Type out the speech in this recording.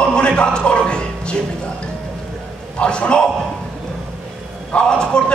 মনে কাজ করোগে। জি পিতা। আর শোনো, কাজ করতে।